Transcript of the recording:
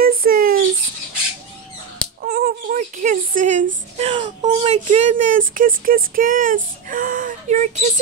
Kisses. Oh, more kisses. Oh my goodness. Kiss, kiss, kiss. You're a kisser.